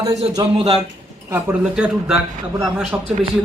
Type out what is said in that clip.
আমাদের যে জন্মদাগ, তারপরে হলো ট্যাটুর দাগ, তারপরে আমরা সবচেয়ে বেশি।